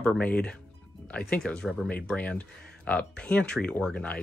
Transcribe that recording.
Rubbermaid, I think it was Rubbermaid brand, pantry organizer.